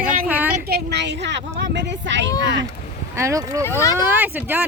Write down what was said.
เห็นกางเกงในค่ะ เพราะว่าไม่ได้ใส่ค่ะ อ่ะลูกลูกโอ้ยสุดยอด